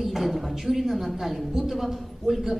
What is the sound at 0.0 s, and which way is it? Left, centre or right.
A man's voice, centre.